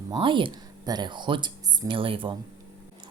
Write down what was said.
Немає, переходь сміливо.